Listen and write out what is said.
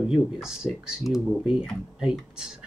You'll be a 6, you will be an 8.